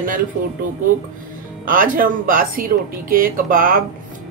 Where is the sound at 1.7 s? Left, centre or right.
Right.